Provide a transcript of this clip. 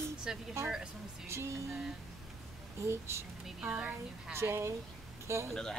So if you get her a swimsuit and then H maybe another new hat. J K. Another.